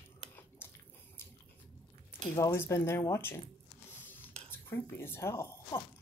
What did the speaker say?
You've always been there watching. It's creepy as hell. Huh.